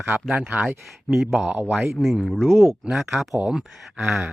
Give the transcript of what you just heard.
ครับด้านท้ายมีบ่อเอาไว้ 1 ลูกนะครับผม